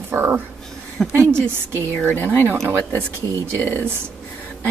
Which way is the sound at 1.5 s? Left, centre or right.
Right.